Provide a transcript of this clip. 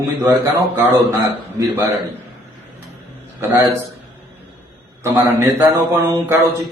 દ્વારકાનો કાળો નાગ હમીર બારાડી. કદાચ તમારા નેતાનો પણ હું કાળો.